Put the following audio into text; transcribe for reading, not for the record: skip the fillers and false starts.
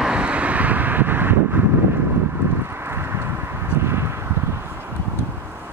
(no speech)